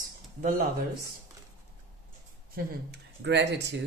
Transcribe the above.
The Lovers, Gratitude.